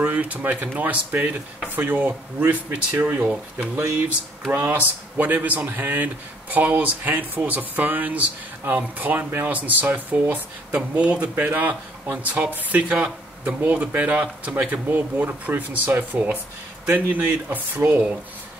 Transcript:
To make a nice bed for your roof material, your leaves, grass, whatever's on hand, piles, handfuls of ferns, pine boughs and so forth. The more the better. On top, thicker, the more the better, to make it more waterproof and so forth. Then you need a floor.